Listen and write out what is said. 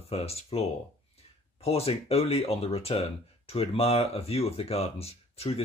First floor, pausing only on the return to admire a view of the gardens through the